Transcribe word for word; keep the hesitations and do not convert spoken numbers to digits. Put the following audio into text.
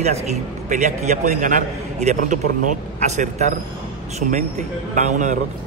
Y peleas que ya pueden ganar y de pronto por no acertar su mente van a una derrota.